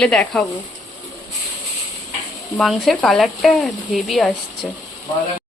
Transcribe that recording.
দেখাবো। মাংসের কালারটা হেভি আসছে।